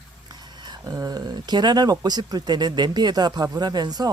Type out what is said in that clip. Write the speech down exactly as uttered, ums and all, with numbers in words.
어, 계란을 먹고 싶을 때는 냄비에다 밥을 하면서.